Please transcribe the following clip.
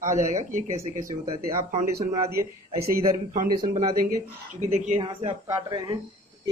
आ जाएगा कि ये कैसे कैसे होता है। तो आप फाउंडेशन बना दिए, ऐसे इधर भी फाउंडेशन बना देंगे, क्योंकि देखिए यहाँ से आप काट रहे हैं।